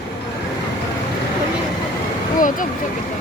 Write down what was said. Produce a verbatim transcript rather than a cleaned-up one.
우와, 좀 무섭겠다.